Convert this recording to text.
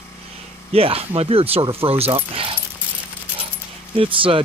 Yeah, my beard sort of froze up. It's